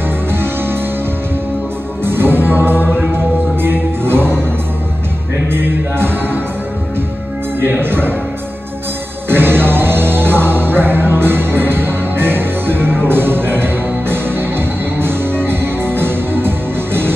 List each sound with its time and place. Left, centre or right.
0.3 s music: right
2.0 s music: right
2.8 s music: left
3.6 s music: right
5.5 s music: right
7.7 s speech: right
9.3 s music: right